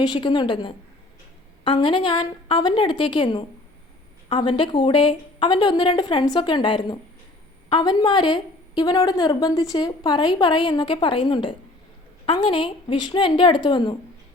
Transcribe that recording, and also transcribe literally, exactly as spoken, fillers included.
അന്വേഷിക്കുന്നുണ്ടെന്ന്. അങ്ങനെ ഞാൻ അവന്റെ അടുത്തേക്ക് ചെന്നു. അവന്റെ കൂടെ അവന്റെ ഒന്ന് രണ്ട് ഫ്രണ്ട്സൊക്കെ ഉണ്ടായിരുന്നു. അവന്മാർ ഇവനോട് നിർബന്ധിച്ച് പറയ് പറയ് എന്നൊക്കെ പറയുന്നുണ്ട്. അങ്ങനെ വിഷ്ണു എന്റെ അടുത്ത് വന്നു.